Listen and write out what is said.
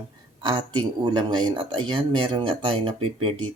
Ating ulam ngayon. At ayan, meron nga tayo na prepare dito.